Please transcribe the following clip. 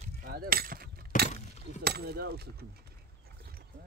بعد اوسکونه داره اوسکونه.